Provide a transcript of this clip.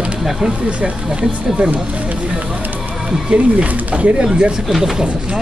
La gente está enferma y quiere aliviarse con dos cosas.